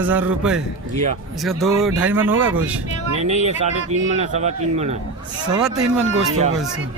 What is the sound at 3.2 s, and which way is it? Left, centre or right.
A man's voice, centre.